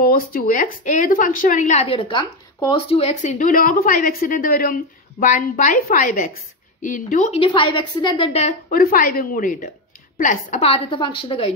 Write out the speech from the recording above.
Cos 2x, ഏത് function വേണമെങ്കിലും ആദ്യം എടുക്കാം. Cos 2x into log 5 എക്സിന് എന്ത് വരും? 1 by 5 x into, ഇനി ഫൈവ് എക്സിന് എന്തുണ്ട്? ഒരു ഫൈവും കൂടി ഉണ്ട്, പ്ലസ്. അപ്പൊ ആദ്യത്തെ ഫംഗ്ഷൻ കഴിഞ്ഞു.